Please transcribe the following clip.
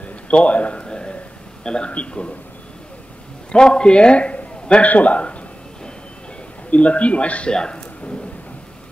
Il to è l'articolo. Ciò che è verso l'alto. In latino esse ad.